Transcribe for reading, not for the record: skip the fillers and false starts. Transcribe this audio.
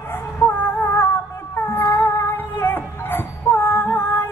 ว่าไม่ตาย ว่า